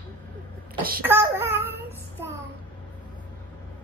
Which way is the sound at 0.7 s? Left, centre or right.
Right.